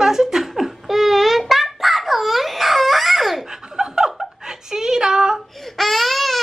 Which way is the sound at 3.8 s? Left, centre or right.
Centre.